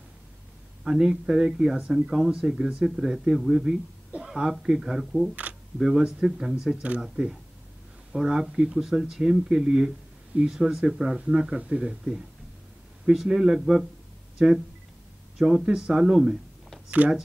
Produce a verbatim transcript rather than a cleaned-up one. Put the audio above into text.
अनेक तरह की आशंकाओं से ग्रसित रहते हुए भी आपके घर को व्यवस्थित ढंग से चलाते हैं और आपकी कुशल क्षेम के लिए ईश्वर से प्रार्थना करते रहते हैं। पिछले लगभग चौंतीस सालों में सियाचिन।